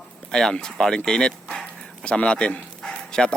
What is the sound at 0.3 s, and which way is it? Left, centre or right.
A man's voice, centre.